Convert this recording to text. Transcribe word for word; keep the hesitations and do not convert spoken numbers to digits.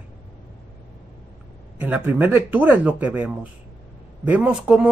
En la primera lectura es lo que vemos. Vemos cómo